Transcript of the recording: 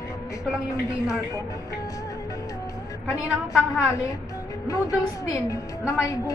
Ito lang yung dinner ko. Kaninang tanghali, noodles din na may